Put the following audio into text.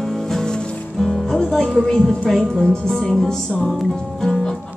I would like Aretha Franklin to sing this song.